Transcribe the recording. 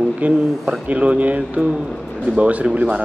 Mungkin per kilonya itu di bawah 1.500.